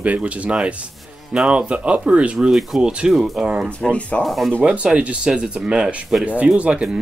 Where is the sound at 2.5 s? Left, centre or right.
Centre.